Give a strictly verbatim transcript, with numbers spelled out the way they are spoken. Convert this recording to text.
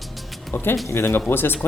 Okay, ఈ విధంగా పోసేసుకొని.